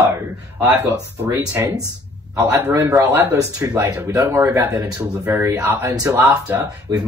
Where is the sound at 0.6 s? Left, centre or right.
Centre.